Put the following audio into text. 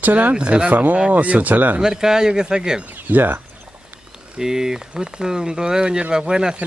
Chalán, el famoso Chalán. El primer caballo que saqué. Ya. Y justo un rodeo en Hierbabuena se